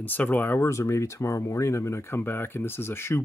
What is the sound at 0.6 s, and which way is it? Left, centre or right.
Speech, left.